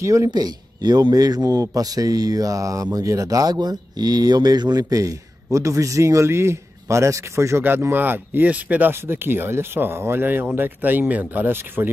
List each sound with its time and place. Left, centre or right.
0.0 s speech: right
0.3 s a man's voice: right
7.6 s speech: right